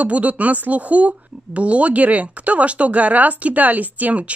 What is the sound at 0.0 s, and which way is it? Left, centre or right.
Speech, right.